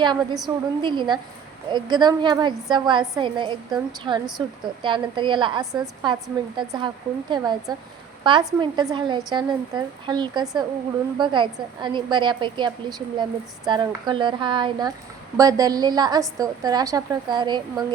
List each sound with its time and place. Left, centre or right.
0.4 s a woman's voice: centre